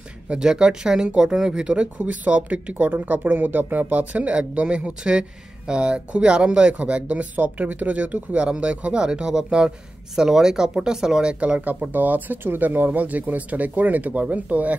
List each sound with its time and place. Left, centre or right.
0.3 s speech: centre
1.7 s speech: right
2.9 s speech: right